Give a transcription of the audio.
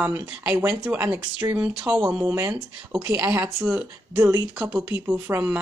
I went through an extreme tower moment. Okay, I had to delete a couple people from